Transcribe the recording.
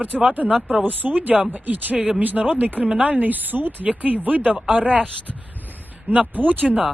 Працювати над правосуддям і чи Міжнародний кримінальний суд, який видав арешт на Путіна.